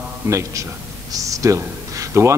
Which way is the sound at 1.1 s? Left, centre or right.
Right.